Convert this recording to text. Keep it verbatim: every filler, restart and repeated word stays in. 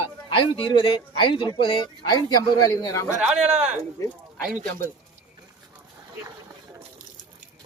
ஐநூத்தி இருபது, ஐநூத்தி முப்பது, ஐநூத்தி ஐம்பது ரூபாய் எழுதுங்க ராமன். ஐநூத்தி ஐம்பது.